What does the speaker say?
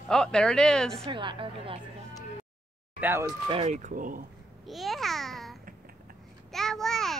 Oh, there it is. Are her glasses on? That was very cool. Yeah. That was.